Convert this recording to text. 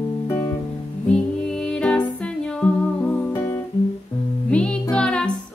Mira, Señor, mi corazón.